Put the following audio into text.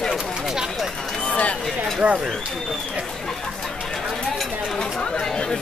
Chocolate. Strawberry.